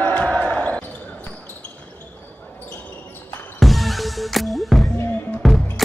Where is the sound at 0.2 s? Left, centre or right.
Centre.